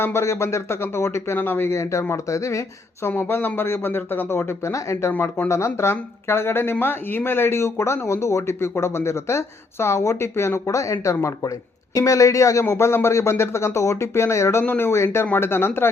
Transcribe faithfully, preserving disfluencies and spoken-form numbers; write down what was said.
ನಂಬರ್ಗೆ ಬಂದಿರತಕ್ಕಂಥ O T ಪಿಯನ್ನು ನಾವೀಗ ಎಂಟರ್ ಮಾಡ್ತಾ ಇದ್ದೀವಿ. ಸೊ ಮೊಬೈಲ್ ನಂಬರ್ಗೆ ಬಂದಿರತಕ್ಕಂಥ ಒ ಟಿ ಪಿಯನ್ನು ಎಂಟರ್ ಮಾಡ್ಕೊಂಡ ನಂತರ ಕೆಳಗಡೆ ನಿಮ್ಮ ಇಮೇಲ್ I ಡಿಗೂ ಕೂಡ ಒಂದು O T P ಕೂಡ ಬಂದಿರುತ್ತೆ. ಸೊ ಆ ಒ ಟಿ ಪಿಯನ್ನು ಕೂಡ ಎಂಟರ್ ಮಾಡ್ಕೊಳ್ಳಿ. Email I D ಹಾಗೆ ಮೊಬೈಲ್ ನಂಬರ್ಗೆ ಬಂದಿರತಕ್ಕಂಥ ಒ ಟಿ ಪಿಯನ್ನು ಎರಡನ್ನೂ ನೀವು ಎಂಟರ್ ಮಾಡಿದ ನಂತರ.